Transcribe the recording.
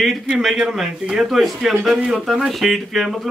Sheet की measurement ये तो इसके अंदर ही होता है ना शीट के, मतलब।